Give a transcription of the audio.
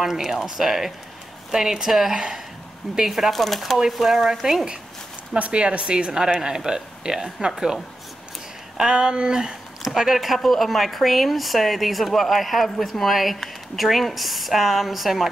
One meal, so they need to beef it up on the cauliflower, I think. Must be out of season, I don't know, but yeah, not cool. I got a couple of my creams, so these are what I have with my drinks. So my